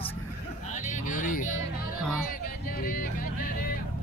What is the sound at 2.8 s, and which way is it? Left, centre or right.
Music, left.